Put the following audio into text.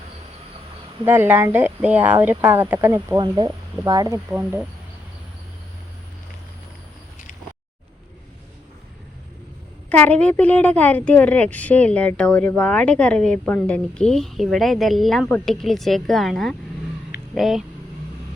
ഇതല്ലാണ്ട് ദേ ആ ഒരു ഭാഗത്തൊക്കെ നിപ്പുണ്ട്, ഒരുപാട് നിപ്പുണ്ട്. കറിവേപ്പിലയുടെ കാര്യത്തിൽ ഒരു രക്ഷയില്ല കേട്ടോ. ഒരുപാട് കറിവേപ്പുണ്ട് എനിക്ക്. ഇവിടെ ഇതെല്ലാം പൊട്ടിക്കിളിച്ചേക്കാണ്. ദേ.